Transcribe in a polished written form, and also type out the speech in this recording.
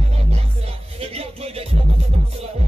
Ebi ato.